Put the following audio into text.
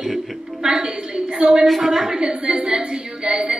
5 days later. So when a South African says that to you guys, that